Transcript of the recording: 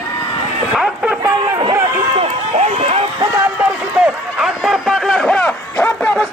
আকবর পাগলার ঘোড়া কিন্তু ওই ভারত প্রধান পরিচিত আকবর পাগলার ঘোড়া সব।